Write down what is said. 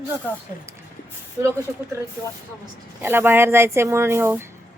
तुला कशी कुत्र्याची वास समजते? याला बाहेर जायचंय म्हणून हो.